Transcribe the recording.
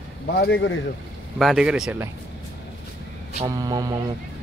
बाँधेको रहेछ। बाँधेको रहेछ यसलाई। अम्मम्मम।